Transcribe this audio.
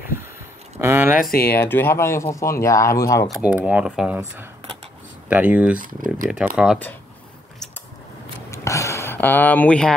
Let's see. Do we have any other phone? Yeah, I will have a couple of other phones that use the Viettel card. We have.